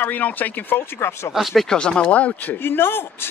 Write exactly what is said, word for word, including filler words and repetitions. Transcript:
Carrying on taking photographs of us. That's because I'm allowed to. You're not.